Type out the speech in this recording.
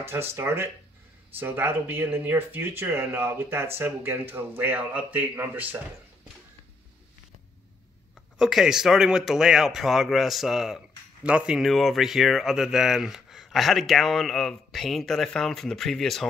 Test start it. So that'll be in the near future. And with that said, we'll get into layout update number 7. Okay, starting with the layout progress, nothing new over here other than I had a gallon of paint that I found from the previous home.